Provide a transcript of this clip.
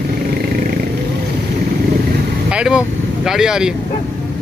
Side में गाड़ी आ रही है।